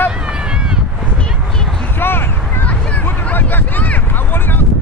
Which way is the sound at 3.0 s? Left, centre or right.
Left.